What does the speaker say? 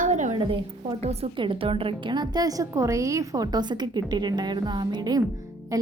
അവരവിടെ ഫോട്ടോസൊക്കെ എടുത്തുകൊണ്ടിരിക്കുകയാണ്. അത്യാവശ്യം കുറേ ഫോട്ടോസൊക്കെ കിട്ടിയിട്ടുണ്ടായിരുന്നു ആമിയുടെയും.